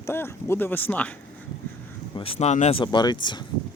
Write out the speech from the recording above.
Та буде весна. Весна не забариться.